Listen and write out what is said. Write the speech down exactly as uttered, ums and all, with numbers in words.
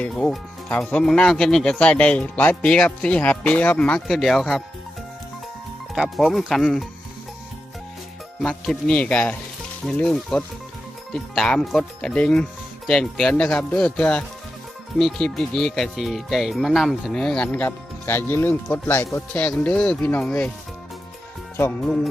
โอ้ถามสมบางนาวแค่นี้ก็ใส่ได้หลายปีครับสี่ห้าปีครับมักเท่าเดียวครับ ครับผมคัน มักคลิปนี้ก็อย่าลืมกด ติดตามกดกระดิ่งแจ้งเตือนนะครับเด้อเพื่อ มีคลิปดีๆก็สิได้มานำเสนอกันครับก็อย่าลืมกดไลค์กดแชร์กันเด้อพี่น้องเอ้ย ช่องลุง